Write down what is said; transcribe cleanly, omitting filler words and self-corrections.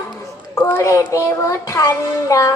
করে দেব ঠান্ডা।